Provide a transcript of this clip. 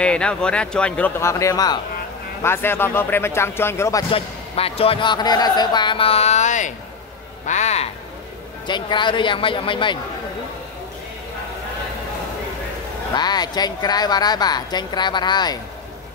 ណាបងប្អូនណា join ក្រុមទាំងអស់គ្នាមកបាទ។ សេបងប្អូនប្រិយមិត្តចង់ join ក្រុមបាទ ចុចបាទ join ទាំងអស់គ្នាណា។ សេវាមកហើយបាទ ចេញក្រៅឬយ៉ាងម៉េចមិញមិញបាទ ចេញក្រៅបាត់ហើយបាទ ចេញក្រៅបាត់ហើយ។